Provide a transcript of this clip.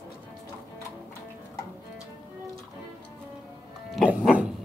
(no speech)